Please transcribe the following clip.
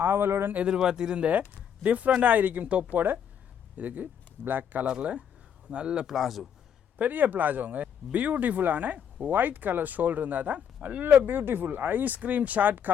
ஆவலுடன் எதிர்பார்த்திருந்த டிஃப்ரெண்ட்டாக இருக்கும் தொப்போட. இதுக்கு பிளாக் கலரில் நல்ல பிளாசோ, பெரிய பிளாசோங்க. பியூட்டிஃபுல்லான ஒயிட் கலர் ஷோல் இருந்தால் தான் நல்ல beautiful ice cream short.